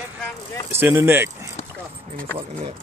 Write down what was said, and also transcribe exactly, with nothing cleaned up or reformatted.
It's in the neck. In the fucking neck.